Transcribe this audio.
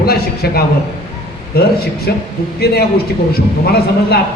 शिक्षकावर तर शिक्षक दुपटीने या गोष्टी करू शकतो. मला समजलं.